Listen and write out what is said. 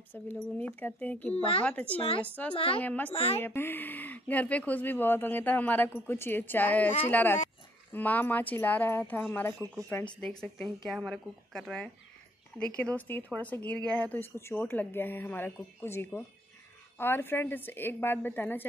सभी लोग उम्मीद करते हैं कि बहुत अच्छे होंगे, स्वस्थ होंगे, मस्त होंगे, घर पे खुश भी बहुत होंगे। तो हमारा कुकू चिल्ला रहा था, माँ माँ चिल्ला रहा था हमारा कुकू। फ्रेंड्स देख सकते हैं क्या हमारा कुकू कर रहा है। देखिए दोस्त, ये थोड़ा सा गिर गया है तो इसको चोट लग गया है हमारा कुक्कू जी को। और फ्रेंड्स एक बात बताना चाहिए।